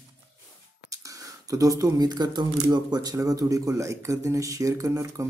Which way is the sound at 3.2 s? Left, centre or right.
Right.